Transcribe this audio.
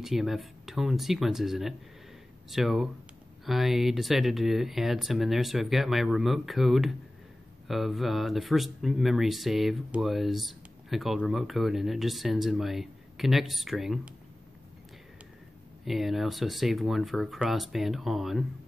DTMF tone sequences in it. So I decided to add some in there. So I've got my remote code of the first memory save was I called remote code, and it just sends in my connect string. And I also saved one for a crossband on.